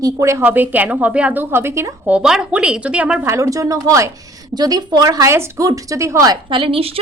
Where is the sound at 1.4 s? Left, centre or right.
Right.